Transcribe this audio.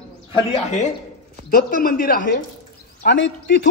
खाली आहे, दत्त मंदिर आहे आणि तिथून.